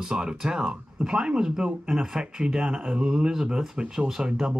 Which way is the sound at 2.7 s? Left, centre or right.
Right.